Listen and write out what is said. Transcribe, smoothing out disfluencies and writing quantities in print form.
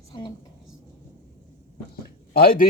Sen de mi kıvırsın? Haydi.